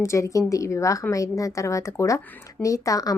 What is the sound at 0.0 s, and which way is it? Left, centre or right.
A woman's voice, left.